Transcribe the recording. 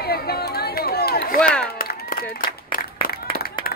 Wow. Good.